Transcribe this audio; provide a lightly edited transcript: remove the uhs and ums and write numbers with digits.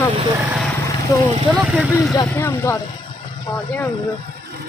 हमको। तो चलो फिर भी जाते हैं हम घर, आ गए हम।